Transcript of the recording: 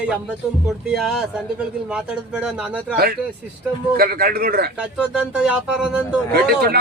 81 ಕೊಡ್ತೀಯಾ? ಸಂಜೆ ಬೆಳಗ್ಗೆ ಮಾತಾಡೋದ್ ಬೇಡ, ನನ್ನ ಹತ್ರ ಅಷ್ಟೇ ಸಿಸ್ಟಮ್. ಕರೆಕ್ಟ್ ಗೌಡ್ರೆ. ಕಚ್ಚೋದಂತ ವ್ಯಾಪಾರ ನಂದು. ಕಟ್ಟಿ.